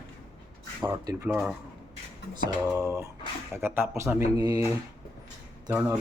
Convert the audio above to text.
14th floor. So, pagkatapos namin i-turn over.